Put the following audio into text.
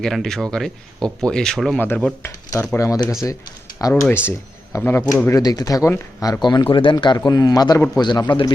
Guarantee সহকারে Oppo A16 motherboard. তারপরে আমাদের কাছে আরও রয়েছে, আপনারা পুরো ভিডিও দেখতে থাকুন আর কমেন্ট করে দেন কার কোন মাদারবোর্ড প্রয়োজন আপনাদের।